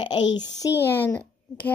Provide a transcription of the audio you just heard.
A CN.